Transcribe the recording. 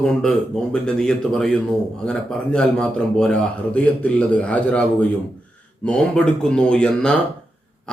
കൊണ്ട് നോമ്പിന്റെ നിയ്യത്ത് പറയുന്നു. അങ്ങനെ പറഞ്ഞാൽ മാത്രം പോരാ, ഹൃദയത്തിൽ അത് ഹാജരാവുകയും നോമ്പെടുക്കുന്നു എന്ന